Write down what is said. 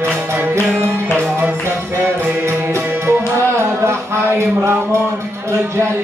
كن طلعوا سفري. وهذا حايم رامون رجال.